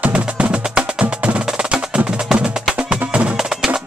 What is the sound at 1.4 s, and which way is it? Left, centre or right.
Percussion, centre.